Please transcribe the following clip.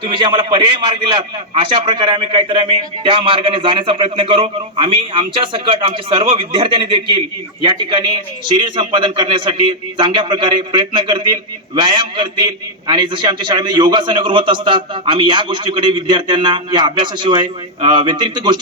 तुम्ही जे आम्हाला पर्यायी मार्ग दिलात, अशा प्रकारे आम्ही काहीतरी आम्ही त्या मार्गाने जाण्याचा प्रयत्न करू. आम्ही आमच्या सकट आमचे सर्व विद्यार्थ्यांनी देखील या ठिकाणी शरीर संपादन करण्यासाठी चांगल्या प्रकारे प्रयत्न करतील, व्यायाम करतील आणि जसे आमच्या शाळेमध्ये योगासन वगैरे होत असतात, आम्ही या गोष्टीकडे विद्यार्थ्यांना या अभ्यासाशिवाय व्यतिरिक्त गोष्टी.